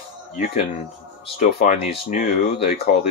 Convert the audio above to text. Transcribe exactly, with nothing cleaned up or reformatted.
You can still find these new. They call these.